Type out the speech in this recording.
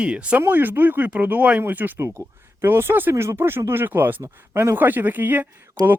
І самою ж дуйкою продуваємо цю штуку. Пилососи, між прочим, дуже класно. У мене в хаті такі є, коло.